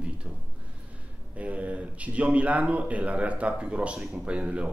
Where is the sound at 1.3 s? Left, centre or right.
Centre.